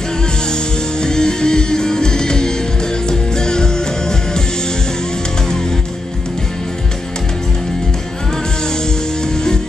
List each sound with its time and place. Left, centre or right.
1.0 s music: centre